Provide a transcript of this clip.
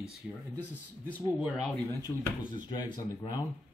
Here, and this will wear out eventually because this drags on the ground.